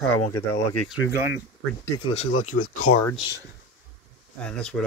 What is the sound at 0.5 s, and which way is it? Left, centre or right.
Speech, left.